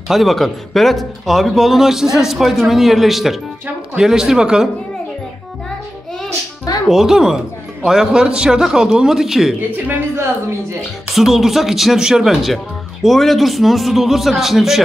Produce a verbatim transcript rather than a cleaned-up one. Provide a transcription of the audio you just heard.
Hadi bakalım. Berat abi balonu açsın, sen Spider-Man'i yerleştir. Çabuk koy. Yerleştir bakalım. Oldu mu? Ayakları dışarıda kaldı, olmadı ki. Geçirmemiz lazım iyice. Su doldursak içine düşer bence. O öyle dursun, onu su doldursak içine düşer.